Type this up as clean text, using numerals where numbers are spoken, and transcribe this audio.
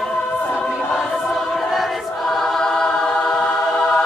Something about a soldier that is fine.